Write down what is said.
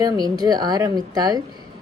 என்று ஆரம்பித்தால்.